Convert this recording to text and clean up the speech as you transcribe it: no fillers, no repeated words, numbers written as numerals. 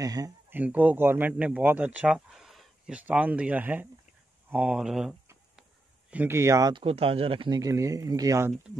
हैं। इनको गवर्नमेंट ने बहुत अच्छा स्थान दिया है और इनकी याद को ताज़ा रखने के लिए इनकी याद।